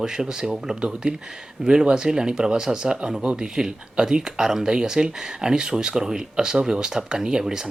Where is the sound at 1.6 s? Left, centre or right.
Centre.